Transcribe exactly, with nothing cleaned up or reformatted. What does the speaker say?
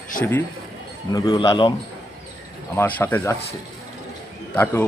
সেবী নবিউল আলম আমার সাথে যাচ্ছে, তাকেও।